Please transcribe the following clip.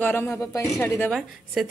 ଗରମ ହେବା ପାଇଁ ଛାଡ଼ିଦେବା।